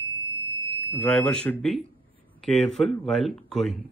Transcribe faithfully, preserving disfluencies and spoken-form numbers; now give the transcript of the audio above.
Driver should be careful while going.